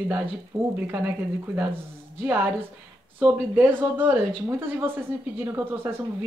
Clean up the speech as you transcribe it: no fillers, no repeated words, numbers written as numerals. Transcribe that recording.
Pública, né, que é de cuidados diários, sobre desodorante. Muitas de vocês me pediram que eu trouxesse um